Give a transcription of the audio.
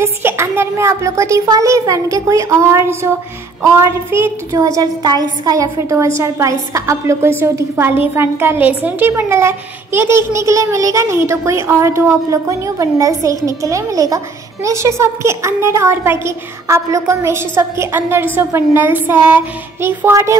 इसके अंदर में आप लोग को दिवाली इवेंट के कोई और जो और भी 2023 का या फिर 2022 का आप लोग को जो दिवाली इवेंट का लेजेंडरी बंडल है ये देखने के लिए मिलेगा, नहीं तो कोई और दो आप लोग को न्यू बंडल्स देखने के लिए मिलेगा मिस्ट्री शॉप के अंदर। और बाकी आप लोग को मिस्ट्री शॉप के अंदर जो बंडल्स है रिवॉर्ड है।